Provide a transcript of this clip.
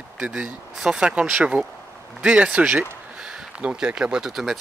TDI 150 chevaux DSG, donc avec la boîte automatique.